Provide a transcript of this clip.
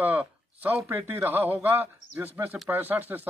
100 पेटी रहा होगा, जिसमें से 65 से